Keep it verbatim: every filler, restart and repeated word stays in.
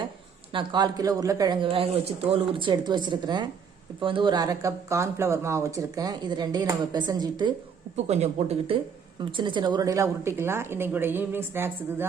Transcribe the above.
நான் கால் கிலோ உருளைக்கிழங்கு வேக வச்சு தோல் உரித்து எடுத்து வச்சுருக்கிறேன். இப்போ வந்து ஒரு அரை கப் கார்ன்ஃப்ளவர் மாவு வச்சுருக்கேன். இது ரெண்டையும் நம்ம பிசைஞ்சிட்டு உப்பு கொஞ்சம் போட்டுக்கிட்டு நம்ம சின்ன சின்ன உருண்டைகளாக உருட்டிக்கலாம். இன்றைக்கோட ஈவினிங் ஸ்நாக்ஸ் இதுதான்.